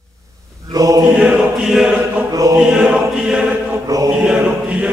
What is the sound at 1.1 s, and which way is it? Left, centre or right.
Chant, centre.